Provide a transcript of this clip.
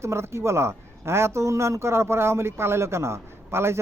তোমরা কি বলো? হ্যাঁ, এত উন্নয়ন করার পরে আওয়ামী লীগ পালাইলো কেন? পালাইছে।